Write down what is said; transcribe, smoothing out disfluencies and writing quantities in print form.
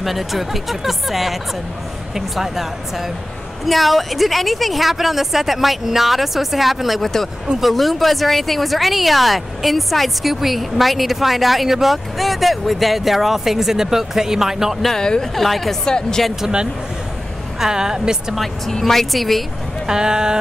And drew a picture of the set and things like that. So. Now, did anything happen on the set that might not have supposed to happen, like with the Oompa Loompas or anything? Was there any inside scoop we might need to find out in your book? There are things in the book that you might not know, like a certain gentleman, Mr. Mike TV. Mike TV.